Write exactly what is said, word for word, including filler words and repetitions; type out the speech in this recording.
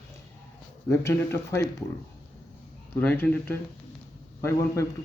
Left হ্যান্ডেরটা five পড়লো, তো right হ্যান্ডেরটা five one five two.